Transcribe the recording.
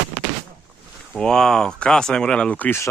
Wow, casa memorială lui Cristi.